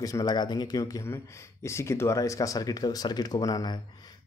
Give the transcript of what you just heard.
इसमें लगा देंगे, क्योंकि हमें इसी के द्वारा इसका सर्किट को बनाना है।